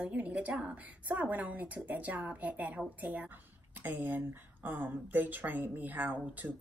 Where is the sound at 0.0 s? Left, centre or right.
Right.